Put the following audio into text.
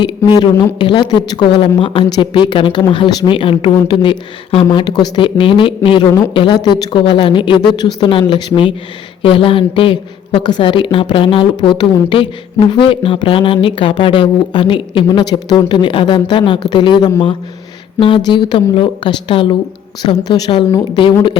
మీ రుణం ఎలా తీర్చుకోవాలమ్మా అని చెప్పి కనక మహాలక్ష్మి అంటూ ఉంటుంది. ఆ మాటకొస్తే నేనే నీ రుణం ఎలా తీర్చుకోవాలా అని ఎదురు చూస్తున్నాను లక్ష్మి. ఎలా అంటే ఒకసారి నా ప్రాణాలు పోతూ ఉంటే నువ్వే నా ప్రాణాన్ని కాపాడావు అని యమున చెప్తూ ఉంటుంది. అదంతా నాకు తెలియదమ్మా. నా జీవితంలో కష్టాలు సంతోషాలను దేవుడు.